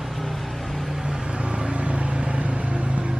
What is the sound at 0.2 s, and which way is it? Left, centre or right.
Vehicle, centre.